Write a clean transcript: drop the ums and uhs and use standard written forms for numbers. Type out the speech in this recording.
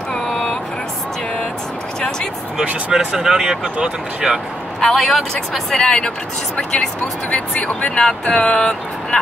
Jako prostě, co jsem to chtěla říct? No, že jsme nesehnali jako to, ten držák. Ale jo, držák jsme se dali, no, protože jsme chtěli spoustu věcí objednat na